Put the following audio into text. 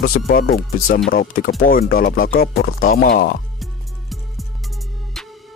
Persib Bandung bisa meraup 3 poin dalam laga pertama.